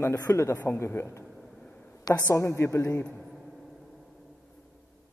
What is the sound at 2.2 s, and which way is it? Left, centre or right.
Speech, left.